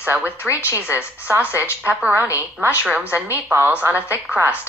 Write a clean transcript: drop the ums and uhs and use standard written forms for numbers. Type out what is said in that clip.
With three cheeses, sausage, pepperoni, mushrooms and meatballs on a thick crust.